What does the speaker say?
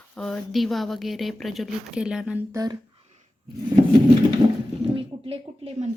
दिवा वगैरे प्रज्वलित केल्यानंतर तुम्ही कुठले कुठले मंत्र.